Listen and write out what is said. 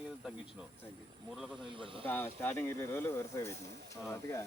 తగ్గించినావు. 3 రోజుల కోసం నీళ్ళు పెడతా. స్టార్టింగ్ 20 రోజులు వరుసగా పెట్టినాం. తర్వాత.